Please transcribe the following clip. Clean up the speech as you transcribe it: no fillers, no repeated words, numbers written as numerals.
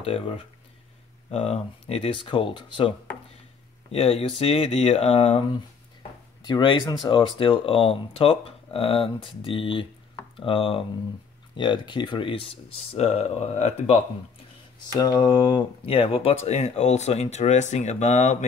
Whatever it is called. So yeah, you see the raisins are still on top, and the kefir is at the bottom. So yeah, what's also interesting about